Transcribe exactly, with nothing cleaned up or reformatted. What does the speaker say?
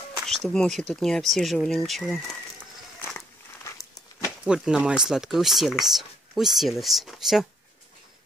Чтобы мухи тут не обсиживали ничего. Вот она, моя сладкая, уселась. Уселась. Все.